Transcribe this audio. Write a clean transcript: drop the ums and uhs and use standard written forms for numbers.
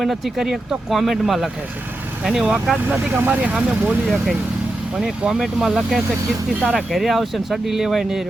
નથી કરી શકતો, કોમેન્ટમાં લખે છે. એની ઓકાત નથી કે અમારી સામે બોલી શકે, પણ એ કોમેન્ટમાં લખે છે, કીર્તિ તારા ઘરે આવશે ને સડી લેવાય નહીં.